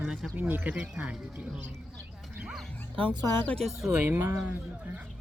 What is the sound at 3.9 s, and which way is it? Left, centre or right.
Speech, right.